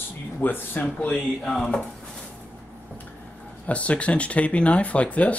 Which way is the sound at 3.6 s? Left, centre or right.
Left.